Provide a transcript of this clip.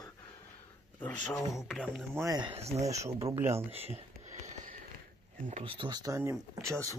Ржавого прям немає. Знаю, що обробляли ще. Він просто останнім часом.